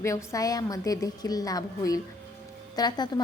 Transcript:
व्यवसायामध्ये देखील लाभ होईल. तर आता तुम्हाला.